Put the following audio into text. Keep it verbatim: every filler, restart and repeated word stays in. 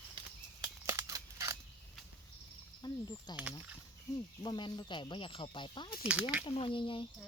มันอยู่ไกลเนาะอืมบ่แม่นอยู่ไกลบ่อยากเข้าไปป้าที่เดียวตะนวยใหญ่ๆ